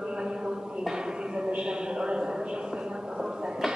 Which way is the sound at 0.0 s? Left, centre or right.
Centre.